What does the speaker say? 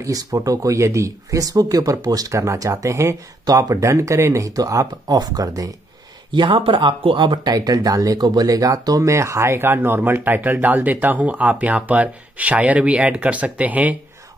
इस फोटो को यदि फेसबुक के ऊपर पोस्ट करना चाहते हैं तो आप डन करें, नहीं तो आप ऑफ कर दें। यहाँ पर आपको अब टाइटल डालने को बोलेगा, तो मैं हाई का नॉर्मल टाइटल डाल देता हूँ। आप यहाँ पर शायर भी ऐड कर सकते हैं।